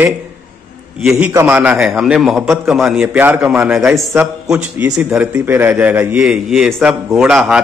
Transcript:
यही कमाना है, हमने मोहब्बत कमानी है, प्यार कमाना है। गाइस सब कुछ इसी धरती पे रह जाएगा। ये सब घोड़ा, हाथी।